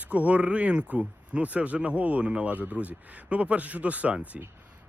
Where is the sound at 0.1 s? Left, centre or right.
Right.